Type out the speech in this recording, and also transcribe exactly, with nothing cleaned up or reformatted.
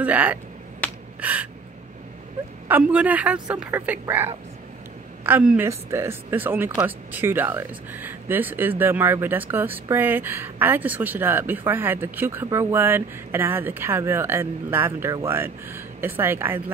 That I'm gonna have some perfect brows. I missed this. This only cost two dollars. This is the Mario Badescu spray. I like to switch it up. Before I had the cucumber one, and I had the caramel and lavender one. It's like I